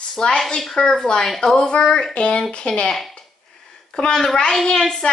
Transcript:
Slightly curved line over and connect. Come on the right hand side.